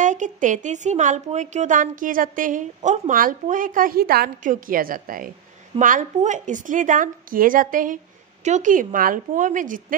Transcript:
है कि 33 ही मालपुए क्यों दान किए जाते हैं और मालपुए का ही दान क्यों किया जाता है। मालपुए इसलिए दान किए जाते हैं क्योंकि मालपुए में जितने